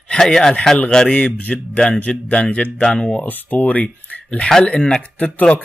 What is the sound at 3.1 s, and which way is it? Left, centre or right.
Speech, left.